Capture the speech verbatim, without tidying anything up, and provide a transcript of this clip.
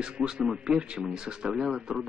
Искусному певчему не составляло труда.